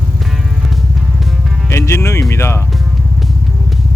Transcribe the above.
엔진룸입니다.